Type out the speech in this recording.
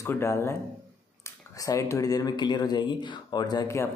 इसको डालना है, साइड थोड़ी देर में क्लियर हो जाएगी और जाके आप।